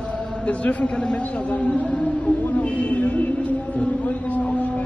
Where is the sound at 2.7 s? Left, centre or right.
Left.